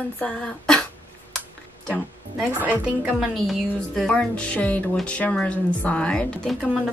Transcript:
Don't. Next, I think I'm gonna use the orange shade with shimmers inside. I think I'm gonna